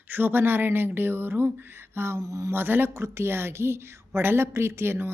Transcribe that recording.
ಶೋಭಾ ನಾರಾಯಣ ಹೆಗ್ಡೆಯವರು ಮೊದಲ ಕೃತಿಯಾಗಿ ಒಡಲ ಪ್ರೀತಿ.